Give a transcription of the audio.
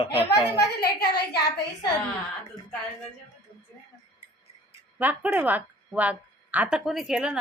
हे मध्ये मध्ये लय करायची, आता इसरली. वाघ कुठे? वाघ वाघ आता कोणी केलं ना.